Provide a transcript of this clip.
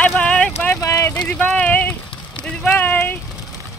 Bye bye, bye bye, Daisy, bye. Daisy, bye.